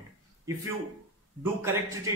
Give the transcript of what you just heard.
If you do correct